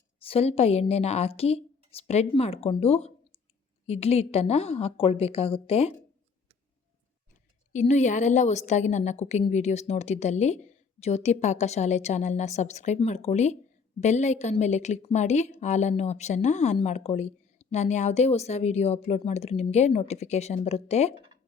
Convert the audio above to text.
ಸ್ವಲ್ಪ ಎಣ್ಣೆನ ಹಾಕಿ ಸ್ಪ್ರೆಡ್ ಮಾಡಿಕೊಂಡು ಇಡ್ಲಿ ಹಿಟ್ಟನ್ನು ಹಾಕ್ಕೊಳ್ಬೇಕಾಗುತ್ತೆ. ಇನ್ನು ಯಾರೆಲ್ಲ ಹೊಸದಾಗಿ ನನ್ನ ಕುಕ್ಕಿಂಗ್ ವೀಡಿಯೋಸ್ ನೋಡ್ತಿದ್ದಲ್ಲಿ ಜ್ಯೋತಿ ಪಾಕಶಾಲೆ ಚಾನಲ್ನ ಸಬ್ಸ್ಕ್ರೈಬ್ ಮಾಡ್ಕೊಳ್ಳಿ. ಬೆಲ್ ಐಕಾನ್ ಮೇಲೆ ಕ್ಲಿಕ್ ಮಾಡಿ ಆಲ್ ಅನ್ನೋ ಆಪ್ಷನ್ನ ಆನ್ ಮಾಡ್ಕೊಳ್ಳಿ. ನಾನು ಯಾವುದೇ ಹೊಸ ವೀಡಿಯೋ ಅಪ್ಲೋಡ್ ಮಾಡಿದ್ರೂ ನಿಮಗೆ ನೋಟಿಫಿಕೇಷನ್ ಬರುತ್ತೆ.